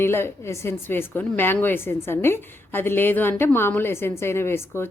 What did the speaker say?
Essence వేసుకొని, mango essence అండి, అది లేదు అంటే మామూలు ఎసెన్స్ అయినా వేసుకోవచ్చు.